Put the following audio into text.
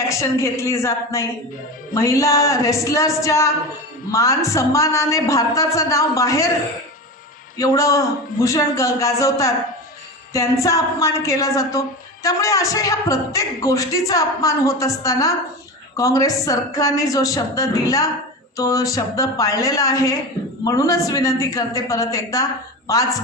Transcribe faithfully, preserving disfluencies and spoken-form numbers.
Action घेतली जात नाही. महिला रेसलर्सच्या मान सन्मानाने भारताचं नाव बाहेर एवढं भूषण ग गाजवतात, त्यांचा अपमान केला जातो. त्यामुळे अशा ह्या प्रत्येक गोष्टीचा अपमान होत असताना काँग्रेस सरकारने जो शब्द दिला तो शब्द पाळलेला आहे. म्हणूनच विनंती करते परत एकदा, पाच.